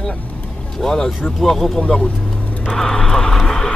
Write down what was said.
Voilà, je vais pouvoir reprendre la route.